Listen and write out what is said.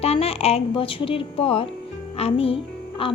টানা এক বছরের পর আমি।